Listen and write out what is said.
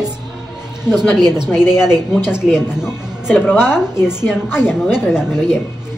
No es una clienta, es una idea de muchas clientas, ¿no? Se lo probaban y decían, ay, ya me voy a atrever, me lo llevo.